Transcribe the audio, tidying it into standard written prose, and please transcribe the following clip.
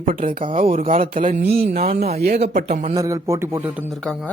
கைப்பற்றுறதுக்காக ஒரு காலத்துல நீ நான் ஏகப்பட்ட மன்னர்கள் போட்டி போட்டுட்டு இருந்திருக்காங்க.